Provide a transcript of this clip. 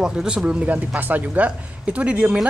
Waktu itu sebelum diganti pasta juga, itu didiemin.